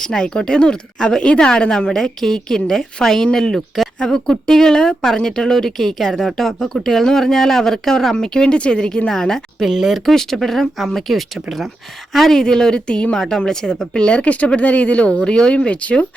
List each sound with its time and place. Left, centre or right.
0.0 s a woman's voice: centre
9.6 s a woman's voice: centre; by 16.0 s left